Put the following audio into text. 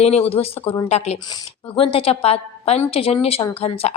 उद्ध्वस्त करून टाकले. भगवंताच्या पांचजन्य शंखांचा.